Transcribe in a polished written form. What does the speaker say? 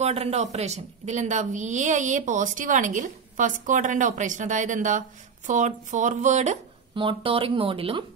Quadrant operation. ഇതിലെന്താ, VA IA positive ആണെങ്കിൽ first quadrant operation, അതായത് എന്താ, ഫോർവേഡ് മോട്ടോറിംഗ് മോഡിലും.